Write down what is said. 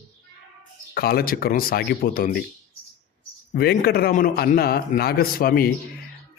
కాలచక్రం సాగిపోతోంది. వెంకటరామను అన్న నాగస్వామి.